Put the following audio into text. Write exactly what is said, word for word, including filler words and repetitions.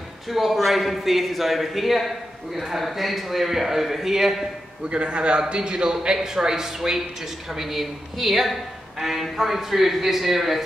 Two operating theatres over here. We're going to have a dental area over here. We're going to have our digital x-ray suite just coming in here, and coming through to this area.